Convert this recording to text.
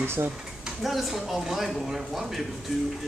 You said? Not necessarily online, but what I want to be able to do.